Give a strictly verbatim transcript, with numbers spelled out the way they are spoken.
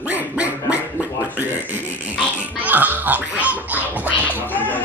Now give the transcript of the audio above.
Funny part about it is watch this.